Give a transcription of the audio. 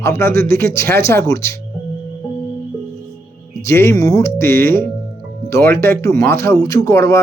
আপনাদের দেখে ছ্যাঁচা করছে। যেই মুহূর্তে দলটা একটু মাথা উঁচু করবার।